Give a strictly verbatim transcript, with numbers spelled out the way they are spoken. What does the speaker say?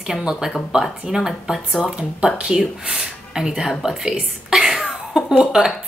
Skin look like a butt, you know, like butt soft and butt cute. I need to have butt face. What?